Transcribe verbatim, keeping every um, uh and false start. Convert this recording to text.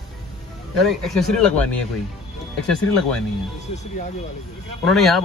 यार एक्सेसरी लगवानी है, कोई एक्सेसरी लगवानी है उन्होंने यहाँ।